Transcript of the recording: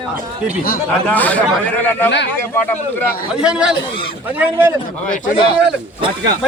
15,000, 15,000, 15,000.